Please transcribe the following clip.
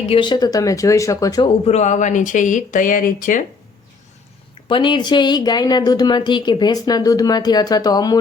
ગયો છે, તો તમે જોઈ શકો છો, ઉભરો આવવાની છે એ તૈયારી જ છે. પનીર છે એ ગાયના દૂધમાંથી કે ભેંસના દૂધમાંથી અથવા તો અમૂલ.